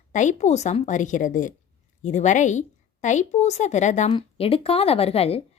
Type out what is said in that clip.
தைப்பூசம் வருகிறது. இதுவரை தைப்பூச விரதம் எடுக்காதவர்கள்